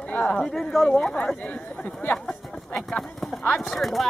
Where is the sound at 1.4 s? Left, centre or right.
Left.